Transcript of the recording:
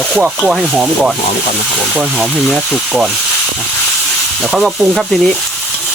คั่วให้หอมก่อน หอมก่อนนะครับผม คั่วให้หอมให้เนื้อสุกก่อน เดี๋ยวค่อยมาปรุงครับทีนี้